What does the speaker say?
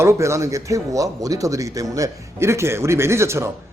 바로 변하는 게 태구와 모니터들이기 때문에 이렇게 우리 매니저처럼.